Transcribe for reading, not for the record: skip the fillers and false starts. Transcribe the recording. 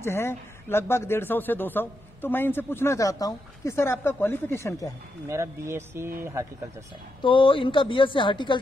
हैं लगभग 150 से 200। तो मैं इनसे पूछना चाहता हूं कि सर आपका क्वालिफिकेशन क्या है? मेरा BSc horticulture science. तो इनका बीएससी हार्टिकल्चर।